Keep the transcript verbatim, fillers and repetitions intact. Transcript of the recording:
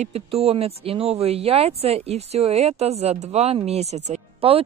Питомец, и новые яйца, и все это за два месяца.